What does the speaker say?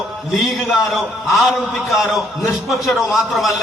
ലീഗുകാരോ RMPക്കാരോ നിഷ്പക്ഷരോ മാത്രമല്ല.